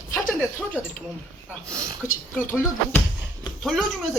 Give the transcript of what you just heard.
살짝 내가 틀어줘야 돼, 이렇게 몸을. 아, 그치. 그리고 돌려주고. 돌려주면서.